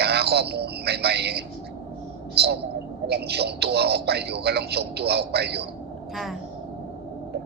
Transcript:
หาข้อมูลใหม่ๆเข้ามากำลังส่งตัวออกไปอยู่กำลังส่งตัวออกไปอยู่ ค่ะ